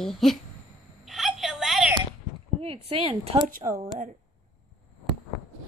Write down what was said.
Touch a letter. Okay, it's saying touch a letter.